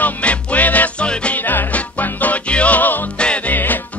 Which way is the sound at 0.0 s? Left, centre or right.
Left.